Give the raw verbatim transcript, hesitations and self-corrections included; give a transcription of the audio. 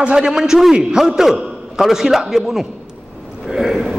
Sahaja mencuri harta, kalau silap dia bunuh.